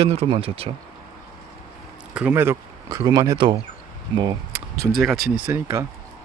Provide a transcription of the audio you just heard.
으로만 좋죠. 그것만 해도 뭐 존재 가치는 있으니까.